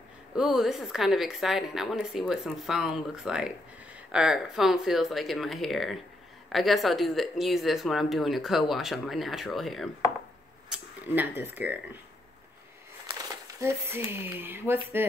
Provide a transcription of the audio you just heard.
Ooh, this is kind of exciting. I want to see what some foam looks like, or foam feels like in my hair. I guess I'll use this when I'm doing a cowash on my natural hair. Not this girl. Let's see. What's this?